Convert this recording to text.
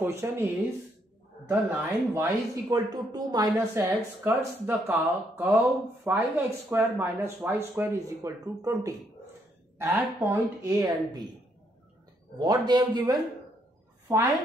Question is, the line y is equal to 2 minus x cuts the curve 5x square minus y square is equal to 20 at point A and B. What they have given? Find